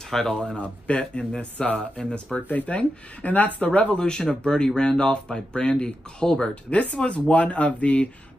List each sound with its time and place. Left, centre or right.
0.1 s speech: centre
0.6 s speech: left
1.6 s speech: left
2.4 s speech: left
2.7 s speech: left
3.9 s speech: left
6.5 s speech: left